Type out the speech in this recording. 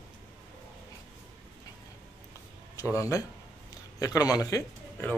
చూడండి, ఇక్కడ మనకి ఇక్కడ.